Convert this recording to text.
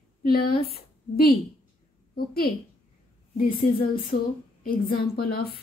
plus b. Okay, this is also example of.